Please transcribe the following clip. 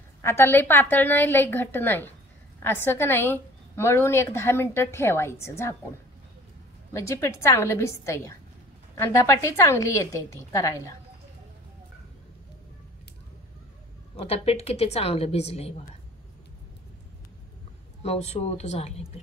आता लई पातळ नाही, लई घट्ट नाही, असं का नाही मळून एक 10 मिनिटं ठेवायचं झाकून, म्हणजे पीठ चांगलं भिजतं या आणि धपाटी चांगली येते ते करायला. आता पीठ किती चांगलं भिजलंय बघा, मऊसूत झालंय पीठ.